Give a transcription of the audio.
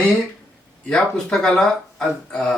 आणि या पुस्तकाला आज.